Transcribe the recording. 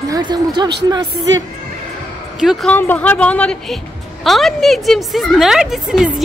Nereden bulacağım şimdi ben sizi? Gökhan, Bahar, Banu. Anneciğim siz neredesiniz?